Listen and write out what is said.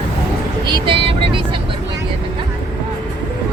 ઈ તો આપણે ડિસેમ્બરમાં ગયા હતા.